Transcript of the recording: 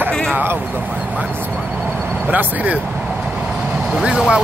Nah, I always love Miami. Miami's spot. But I say this. The reason why